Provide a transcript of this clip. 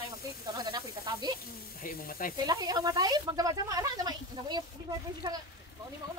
Ay, magtik ito na ako'y katabi. Lahi mong matay. Kay lahi ang matay, magdama-dama ara na may. Mao ni mao.